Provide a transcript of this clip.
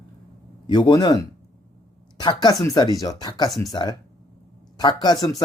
요거는 닭가슴살이죠. 닭가슴살.